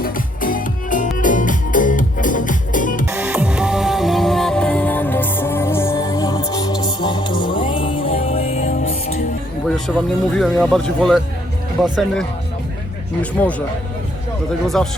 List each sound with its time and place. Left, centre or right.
0.0 s music: left
3.1 s music: centre; by 9.1 s left
9.6 s music: centre
10.3 s speech: centre
14.8 s speech: centre